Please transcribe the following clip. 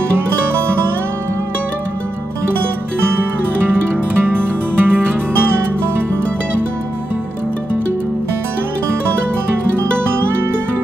(no speech)